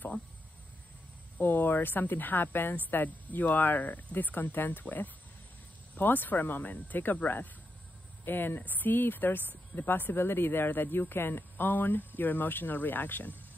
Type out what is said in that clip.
Or something happens that you are discontent with, pause for a moment, take a breath, and see if there's the possibility there that you can own your emotional reaction.